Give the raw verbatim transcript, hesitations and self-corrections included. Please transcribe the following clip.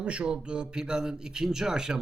Olduğu planın ikinci aşaması.